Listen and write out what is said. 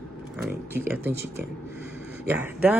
I mean, I think she can. Yeah, that.